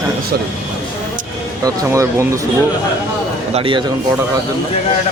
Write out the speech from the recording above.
Sorry, এটা হচ্ছে আমাদের বন্ধু শুভ, দাঁড়িয়ে আছে এখন পরোটা খাওয়ার জন্য।